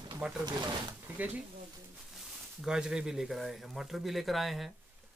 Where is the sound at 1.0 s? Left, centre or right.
Right.